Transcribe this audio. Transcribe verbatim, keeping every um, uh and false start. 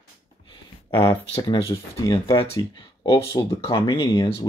Uh, Second Ezra fifteen and thirty. Also the Carmanians,